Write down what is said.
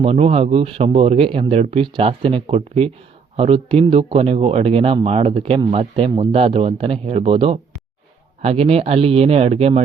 ಮನು ಹಾಗೂ ಶಂಭು ಅವ್ರಿಗೆ ಒಂದೆರಡು ಪೀಸ್ ಜಾಸ್ತಿನೇ ಕೊಟ್ವಿ. ಅವರು ತಿಂದು ಕೊನೆಗೂ ಅಡುಗೆನ ಮಾಡೋದಕ್ಕೆ ಮತ್ತೆ ಮುಂದಾದರು ಅಂತಲೇ ಹೇಳ್ಬೋದು. ಹಾಗೆಯೇ ಅಲ್ಲಿ ಏನೇ ಅಡುಗೆ ಮಾಡಿ.